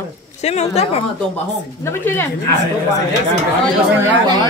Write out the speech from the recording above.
Sí, me gusta. Don Bajón. No me chile.